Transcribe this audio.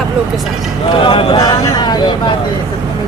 आप लोग के साथ।